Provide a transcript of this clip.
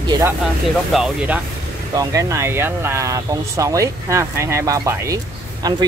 Gì đó, siêu tốc độ gì đó. Còn cái này á, là con sói ha, 2237. Anh Phi.